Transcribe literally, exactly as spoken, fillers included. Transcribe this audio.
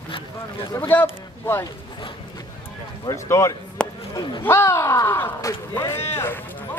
Here we go. Play. Ready to start it. Ah! Yeah.